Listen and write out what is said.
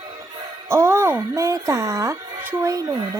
โอ้ แม่จ๋า ช่วยหนู